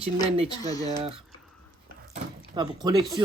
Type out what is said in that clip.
İçinden ne çıkacak? Tabi koleksiyon.